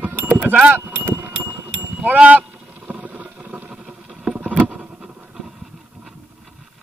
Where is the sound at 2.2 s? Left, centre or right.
Right.